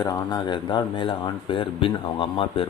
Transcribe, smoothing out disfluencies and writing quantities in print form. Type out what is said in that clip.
ஆணாக இருந்தால் மேலே ஆண் பெயர், பின் அவங்க அம்மா பேர்.